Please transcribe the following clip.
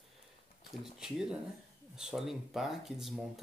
Que ele tira, né? É só limpar aqui, desmontar.